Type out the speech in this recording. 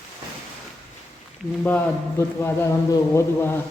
ತುಂಬ ಅದ್ಭುತವಾದ ಒಂದು ಓದುವ.